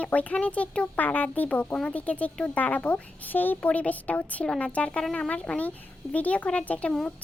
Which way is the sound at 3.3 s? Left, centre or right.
Left.